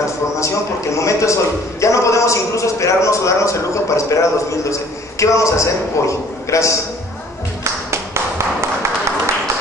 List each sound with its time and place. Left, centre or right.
0.9 s a man's voice: left
7.6 s clapping: right